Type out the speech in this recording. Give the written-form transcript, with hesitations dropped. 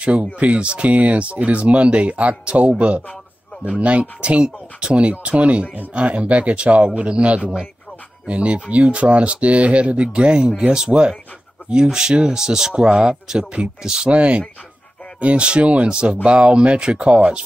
True peace, Kins. It is Monday, October the 19th, 2020, and I am back at y'all with another one. And if you trying to stay ahead of the game, guess what? You should subscribe to Peep the Slang. Issuance of biometric cards.